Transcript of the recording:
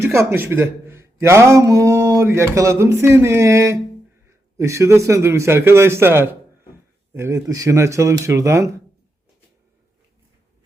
Atmış bir de. Yağmur, yakaladım seni. Işığı da söndürmüş arkadaşlar. Evet, ışığını açalım şuradan.